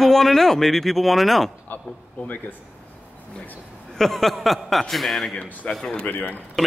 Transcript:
Want to know. Maybe people want to know. We'll make us. Shenanigans. That's what we're videoing.